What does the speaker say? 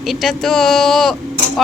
এটা তো।